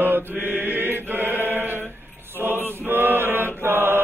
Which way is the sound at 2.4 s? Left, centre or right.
Right.